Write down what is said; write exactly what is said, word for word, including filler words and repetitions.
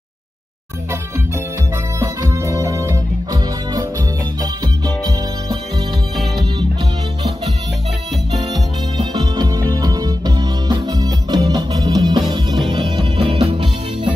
(no speech)